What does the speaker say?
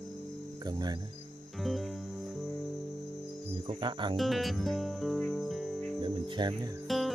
Cần này nữa. Như có cá ăn để mình xem nhé.